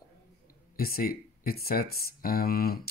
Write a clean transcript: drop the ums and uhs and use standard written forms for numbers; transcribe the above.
You see, it sets.